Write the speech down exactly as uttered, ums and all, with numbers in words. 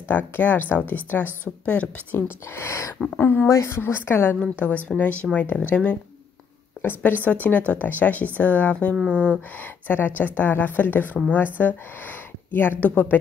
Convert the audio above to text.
Chiar s-au distrat superb, sincer, mai frumos ca la nuntă, vă spuneam și mai devreme. Sper să o țină tot așa și să avem seara aceasta la fel de frumoasă, iar după.